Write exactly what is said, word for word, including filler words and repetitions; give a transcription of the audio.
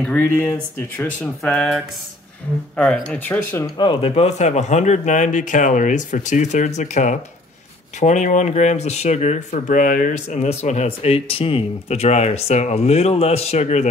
Ingredients, nutrition facts. All right, nutrition. Oh, they both have a hundred ninety calories for two thirds a cup, twenty-one grams of sugar for Breyers, and this one has eighteen, the Dreyer's. So a little less sugar than